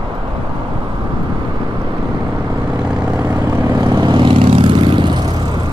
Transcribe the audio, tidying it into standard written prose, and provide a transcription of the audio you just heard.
(no speech)